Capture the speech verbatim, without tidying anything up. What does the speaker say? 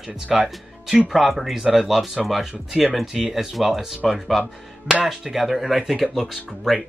It's got two properties that I love so much with T M N T as well as SpongeBob mashed together, and I think it looks great.